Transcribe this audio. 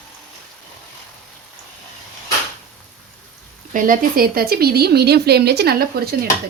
இப்போ எல்லாத்தையும் சேர்த்தாச்சு. இப்போ இதையும் மீடியம் ஃப்ளேமில் வச்சு நல்லா பொரிச்சு வந்து எடுத்து.